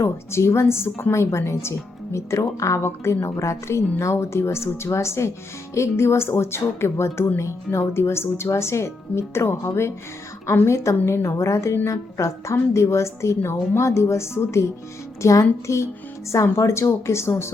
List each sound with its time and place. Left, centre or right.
0.0 s speech: left
1.1 s a woman's voice: left
2.1 s a woman's voice: left
2.8 s a woman's voice: left
11.9 s speech: left
12.7 s a woman's voice: left
15.2 s a woman's voice: left